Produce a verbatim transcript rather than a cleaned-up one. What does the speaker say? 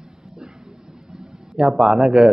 要把那个。